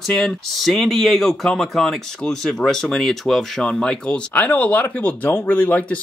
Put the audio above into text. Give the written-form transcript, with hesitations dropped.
10, San Diego Comic-Con exclusive WrestleMania 12 Shawn Michaels. I know a lot of people don't really like this